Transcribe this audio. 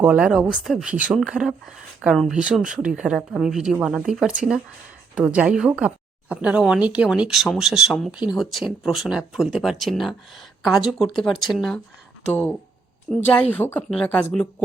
গলার অবস্থা ভীষণ খারাপ, কারণ ভীষণ শরীর খারাপ, আমি ভিডিও বানাতেই পারছি না। তো যাই হোক, আপনারা অনেকে অনেক সমস্যার সম্মুখীন হচ্ছেন, প্রশ্ন অ্যাপ খুলতে পারছেন না, কাজও করতে পারছেন না। তো যাই হোক, আপনারা কাজগুলো।